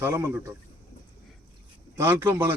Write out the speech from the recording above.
చాలామంది ఉంటారు. దాంట్లో మన